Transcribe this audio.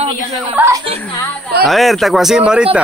A ver, Tacuacimba ahorita.